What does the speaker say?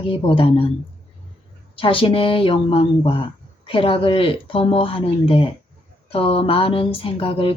기보다는 자신의 욕망과 쾌락을 도모하는 데 더 많은 생각을.